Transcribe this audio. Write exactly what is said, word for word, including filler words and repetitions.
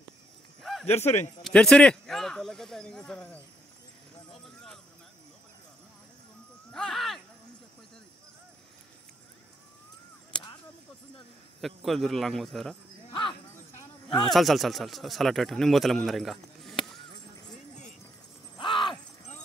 జర్సూరి జర్సూరి. ఎక్కువ దూరం లాంగ్ పోతారా? చాలు చాలు చాలు చాలు చాలు చాలు, అటు అటు నేను పోతలే ముందర ఇంకా.